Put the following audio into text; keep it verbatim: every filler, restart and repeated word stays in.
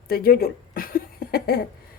Tejojol.